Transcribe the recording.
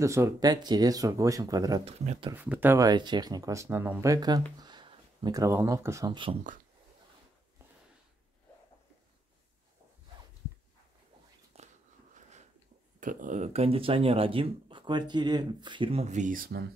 45-48 квадратных метров. Бытовая техника в основном Бека, микроволновка Samsung. Кондиционер один в квартире, фирма Viessmann.